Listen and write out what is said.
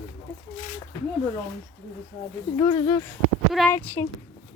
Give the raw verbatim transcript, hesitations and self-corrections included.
Niye böyle olmuş gibi bu sadece? Dur dur. Dur Elçin.